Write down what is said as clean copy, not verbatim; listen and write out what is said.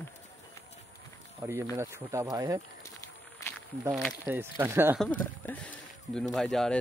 और ये मेरा छोटा भाई है, दांत है इसका नाम। दोनों भाई जा रहे।